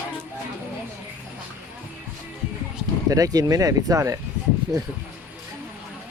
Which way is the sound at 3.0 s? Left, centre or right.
Right.